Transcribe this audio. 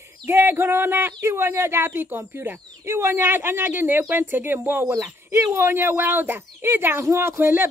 Ga-egoro na iwe onye ji apị kọmputa, iwe onye anya gị na ekwentị gị mgbe ọbụla, iwe onye welder, iji ahụ ọkụ.